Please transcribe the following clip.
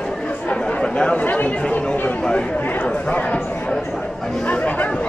But now it's been taken over by people who are profitable. I mean, they're experts.